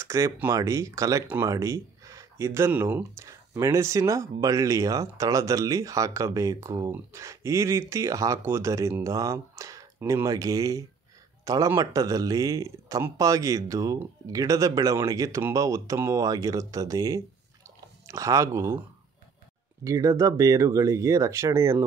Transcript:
Scrape ಮಾಡಿ collect ಮಾಡಿ ಇದನ್ನು ಮೆಣಸಿನ ಬಳ್ಳಿಯ ತಳದಲ್ಲಿ ಹಾಕಬೇಕು. ಈ ರೀತಿ ಹಾಕುವುದರಿಂದ ನಿಮಗೆ ತಳಮಟ್ಟದಲ್ಲಿ ತಂಪಾಗಿ ಇದ್ದು ಗಿಡದ ಬೆಳವಣಿಗೆ ತುಂಬ ಉತ್ತಮವಾಗಿರುತ್ತದೆ ಹಾಗೂ ಗಿಡದ ಬೇರುಗಳಿಗೆ ರಕ್ಷಣೆಯನ್ನು.